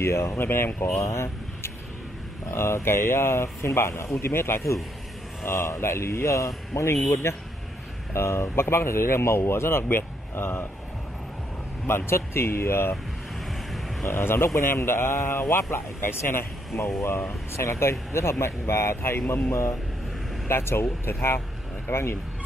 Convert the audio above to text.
Hôm nay bên em có cái phiên bản Ultimate lái thử ở đại lý Bắc Ninh luôn nhé. Các bác thấy là màu rất đặc biệt. Bản chất thì giám đốc bên em đã wrap lại cái xe này màu xanh lá cây rất hợp mệnh và thay mâm đa chấu thể thao. Đấy, các bác nhìn.